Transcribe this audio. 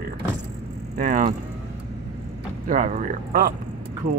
Rear down, driver rear up. Cool.